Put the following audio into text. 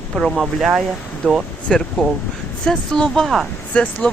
Промовляє до церков. Це слова.